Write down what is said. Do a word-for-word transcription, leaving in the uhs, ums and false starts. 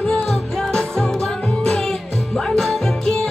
별에서 왔니? 뭘 먹었긴.